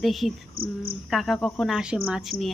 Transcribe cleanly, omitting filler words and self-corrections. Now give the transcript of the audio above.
দেখি কাকা কখন আসে মাছ নিয়ে।